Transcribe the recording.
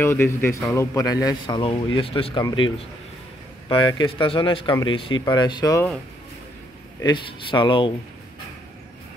Desde Salou por allá es Salou y esto es Cambrils. Per aquesta zona és Cambrils i per això és Salou.